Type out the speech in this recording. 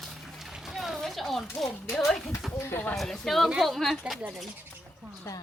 เออจะอ่อนผมเด้อเฮ้ย อุ้มบ่ไหวแล้ว จะว่าผมฮะ จักเดือนแล้วนี่